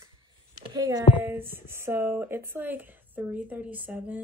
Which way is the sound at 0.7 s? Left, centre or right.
Centre.